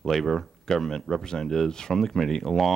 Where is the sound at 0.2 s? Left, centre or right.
Centre.